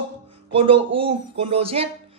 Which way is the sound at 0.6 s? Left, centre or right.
Centre.